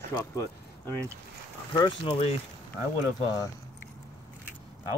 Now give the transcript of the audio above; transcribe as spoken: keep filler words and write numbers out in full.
Truck, but I mean, personally, I would have uh, I